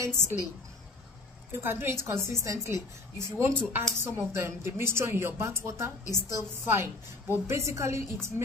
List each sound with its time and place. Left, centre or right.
0.0 s speech: right
1.5 s a woman's voice: right